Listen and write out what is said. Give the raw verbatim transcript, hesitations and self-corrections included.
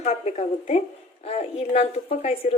ಹಾಕಬೇಕಾಗುತ್ತೆ. ಇಲ್ಲಿ ನಾನು ತುಪ್ಪ ಕಾಯಿಸಿರೋ.